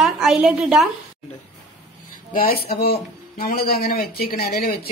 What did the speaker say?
അതിലേക്ക് ഇടാം. ഗായ്സ്, അപ്പോ നമ്മളിത് അങ്ങനെ വെച്ചേക്കണ ഇലയിൽ വെച്ച്.